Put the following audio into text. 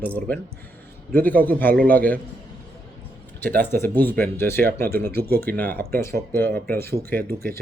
করবেন। যদি কাউকে ভালো লাগে, সেটা আস্তে আস্তে বুঝবেন যে সে আপনার জন্য যোগ্য কিনা, আপনার সুখে দুঃখে।